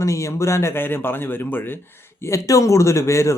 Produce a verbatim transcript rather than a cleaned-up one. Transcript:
ഈ എമ്പുരാന്റെ കാര്യം പറഞ്ഞു വരുമ്പോൾ ഏറ്റവും കൂടുതൽ പേര്.